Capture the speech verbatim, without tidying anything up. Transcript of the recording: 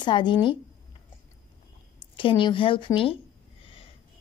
تساعديني؟ Can you help me?